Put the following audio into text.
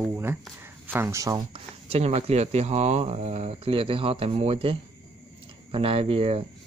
ណា 放松។ ចឹងខ្ញុំឲ្យ clear ឧទាហរណ៍ clear ឧទាហរណ៍តែមួយទេប៉ុន្តែវា។